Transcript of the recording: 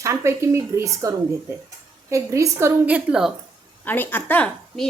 छानपैकी मी ग्रीस करून घेते. हे ग्रीस करून घेतलं आणि आता मी.